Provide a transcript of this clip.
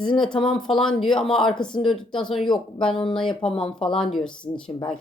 Sizinle tamam falan diyor ama arkasını döndükten sonra yok ben onunla yapamam falan diyor sizin için belki.